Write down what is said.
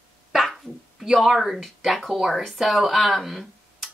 Backyard decor. So,